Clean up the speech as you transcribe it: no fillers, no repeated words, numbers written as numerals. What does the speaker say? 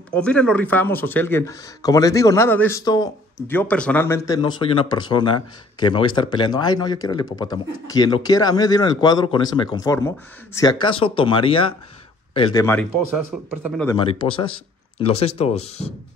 O miren, lo rifamos, o si alguien, como les digo, nada de esto, yo personalmente no soy una persona que me voy a estar peleando. Ay, no, yo quiero el hipopótamo. Quien lo quiera, a mí me dieron el cuadro, con ese me conformo. Si acaso tomaría el de mariposas, préstame lo de mariposas, los estos.